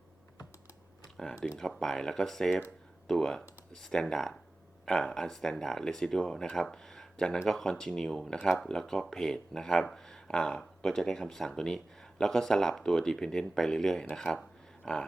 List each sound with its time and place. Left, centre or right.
1.0 s computer keyboard: centre
1.5 s speech: centre
14.8 s speech: centre